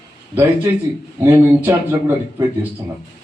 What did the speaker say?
దయచేసి నేను ఇన్ఛార్జ్లో కూడా రిక్వెస్ట్ చేస్తున్నాను.